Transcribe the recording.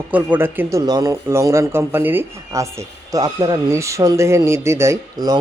সকল প্রোডাক্ট কিন্তু long run কোম্পানিরই আছে। তো আপনারা নিঃসন্দেহে নির্দ্বিধায় লং